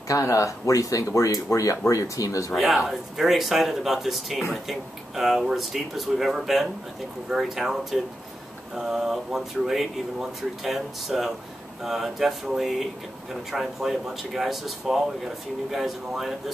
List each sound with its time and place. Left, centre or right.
0.1 s speech: left
2.5 s speech: centre